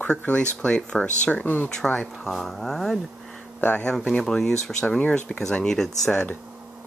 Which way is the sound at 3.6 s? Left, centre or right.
Left.